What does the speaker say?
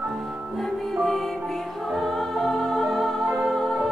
Let me leave behind.